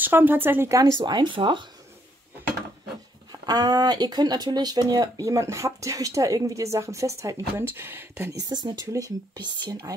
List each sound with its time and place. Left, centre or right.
0.0 s speech: right
0.7 s speech: right
0.9 s speech: right
3.3 s speech: right
7.6 s speech: right
8.4 s speech: right
8.9 s speech: right